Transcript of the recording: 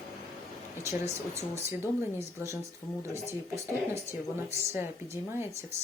І через оцю усвідомленість блаженства мудрості і пустотності воно все підіймається, все.